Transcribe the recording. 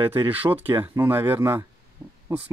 Этой решетке, ну, наверное, ну,